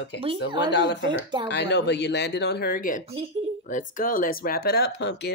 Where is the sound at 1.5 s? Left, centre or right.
Left.